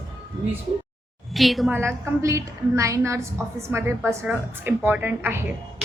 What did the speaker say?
की तुम्हाला complete 9 hours ऑफिसमध्ये बसणं इम्पॉर्टंट आहे.